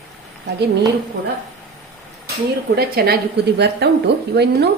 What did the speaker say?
ಹಾಗೆ ನೀರು ಕೂಡ ಚೆನ್ನಾಗಿ ಕುದಿ ಬರ್ತಾ ಉಂಟು. ಇವನ್ನು.